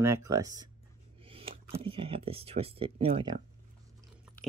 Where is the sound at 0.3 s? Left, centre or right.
Centre.